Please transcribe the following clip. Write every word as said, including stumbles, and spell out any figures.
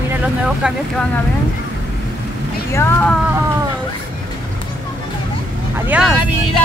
Miren los nuevos cambios que van a ver. Adiós. Adiós.